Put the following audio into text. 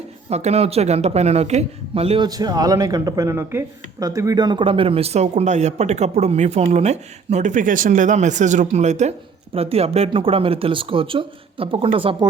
పక్కనే వచ్చే గంట పైన నొక్కి, మళ్ళీ వచ్చే ఆల్ అనే గంట పైన నొక్కి ప్రతి వీడియోను కూడా మీరు మిస్ అవ్వకుండా ఎప్పటికప్పుడు మీ ఫోన్లోనే నోటిఫికేషన్ లేదా మెసేజ్ రూపంలో అయితే ప్రతి అప్డేట్ను కూడా మీరు తెలుసుకోవచ్చు. తప్పకుండా సపోర్ట్.